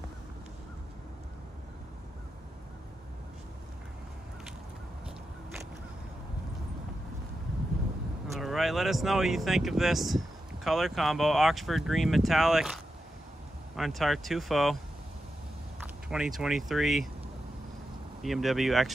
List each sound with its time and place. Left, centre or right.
8.3 s speech: centre
16.1 s speech: centre
18.2 s speech: centre